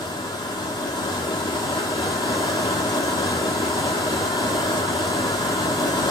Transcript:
(no speech)